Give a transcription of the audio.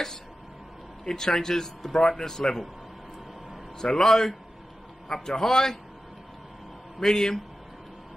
It changes the brightness level. So low, up to high, medium,